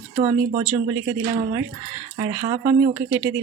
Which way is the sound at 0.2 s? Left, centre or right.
Right.